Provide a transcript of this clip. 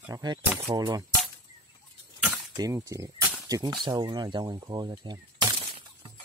Chóc hết cành khô luôn. Tím chỉ trứng sâu nó ở trong cành khô cho xem.